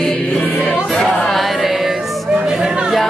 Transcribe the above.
Χαρές.